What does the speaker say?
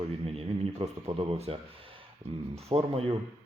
Він мені? Він мені просто подобався формою.